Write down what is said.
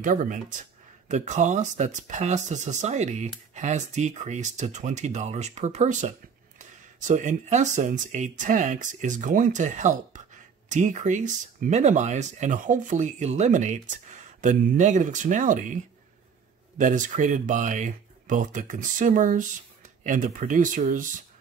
Government, the cost that's passed to society has decreased to $20 per person. So in essence, a tax is going to help decrease, minimize, and hopefully eliminate the negative externality that is created by both the consumers and the producers.